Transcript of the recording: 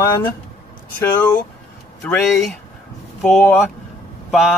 1, 2, 3, 4, 5.